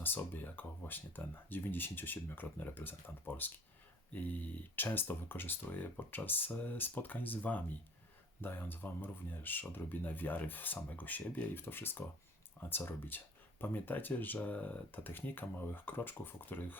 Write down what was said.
Na sobie jako właśnie ten 97-krotny reprezentant Polski. I często wykorzystuję je podczas spotkań z wami, dając wam również odrobinę wiary w samego siebie i w to wszystko, co robicie. Pamiętajcie, że ta technika małych kroczków, o których